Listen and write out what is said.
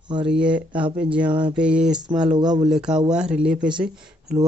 और ये यहाँ पे जहाँ पे ये इस्तेमाल होगा वो लिखा हुआ है रिले पे से।